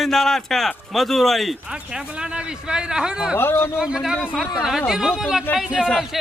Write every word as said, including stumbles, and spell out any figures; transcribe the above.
દાડા થયા મજૂરો. આ ખેમલાના વિશ્વાસ રહો ને તો કોક દાડો હવારોનો મંડે મારું શું તારો રાજીનામું લખાઈ દેવડાવશે.